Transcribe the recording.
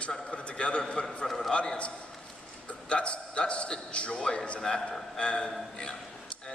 Try to put it together and put it in front of an audience. That's just a joy as an actor. And